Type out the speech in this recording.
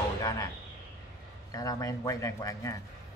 Ra nè, caramel quay đàng hoàng nha.